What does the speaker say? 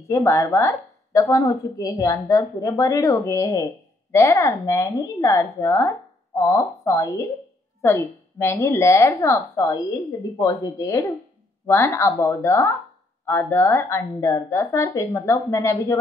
नीचे बार बार दफन हो चुके हैं, अंदर पूरे बरीड हो गए हैं। There are many larger of soil, sorry, many layers of soil deposited one above the other under the surface. मतलब मैंने अभी जो